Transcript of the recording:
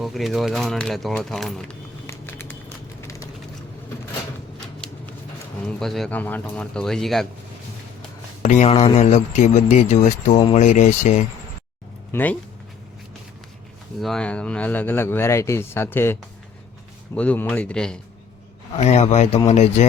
છોકરી જોવા જવાનો એટલે ધોળો થવાનો. હું પાછો એક આમ આંટો મારતો હજી કાંક. કરિયાણાને લગતી બધી જ વસ્તુઓ મળી રહેશે. નહીં, જો અહીંયા તમને અલગ અલગ વેરાયટી સાથે બધું મળી જ રહે. અહીંયા ભાઈ તમારે જે.